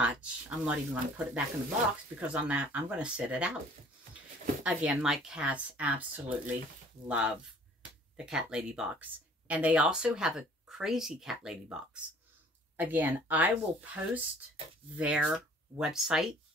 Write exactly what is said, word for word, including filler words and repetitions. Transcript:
I'm not even gonna put it back in the box because I'm not, I'm gonna sit it out. Again, my cats absolutely love the Cat Lady box. And they also have a crazy Cat Lady box. Again, I will post their website.